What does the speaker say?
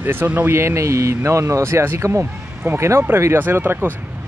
Eso no viene y no, o sea, así como que no, prefirió hacer otra cosa.